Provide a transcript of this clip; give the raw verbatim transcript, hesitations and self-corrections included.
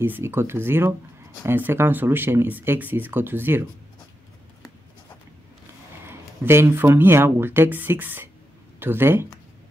Is equal to zero, and second solution is x is equal to zero. Then from here we'll take six to the